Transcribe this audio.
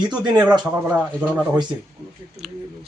দ্বিতীয় দিন এবার সকালবেলা এই ঘটনাটা হয়েছে।